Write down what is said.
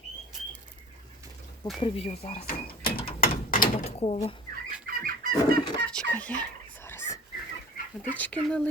Бо приб'ю зараз. Випадково. Водичка є. Зараз. Водички налию.